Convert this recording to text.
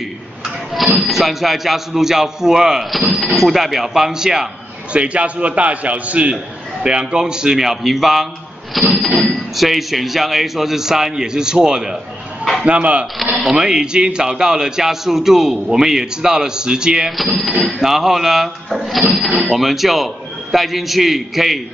算出来加速度叫-2，负代表方向，所以加速度的大小是2公尺秒平方。所以选项 A 说是3也是错的。那么我们已经找到了加速度，我们也知道了时间，然后呢，我们就带进去可以。